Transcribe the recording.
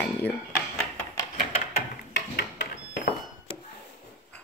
You.